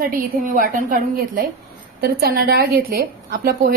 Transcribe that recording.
इथे मी वाटण काढून घेतलंय. तर चणा डाळ घेतले, आपला पोहे.